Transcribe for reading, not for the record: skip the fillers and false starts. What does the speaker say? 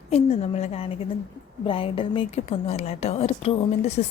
ഇന്ന് നമ്മൾ കാണിക്കുന്ന ബ്രൈഡൽ മേക്കപ്പ് ഒന്നുമല്ല കേട്ടോ, ഒരു ഗ്രൂമിന്റെ.